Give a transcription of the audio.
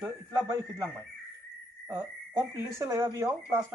लाबोबाय, बेखौ लांबाय। कमप्लिटलि सोलायबा बेयाव प्लास।